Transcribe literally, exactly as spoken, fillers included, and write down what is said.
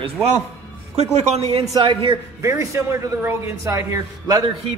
As well. Quick look on the inside here, very similar to the Rogue inside here. Leather heated.